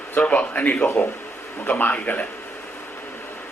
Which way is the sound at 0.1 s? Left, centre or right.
Left.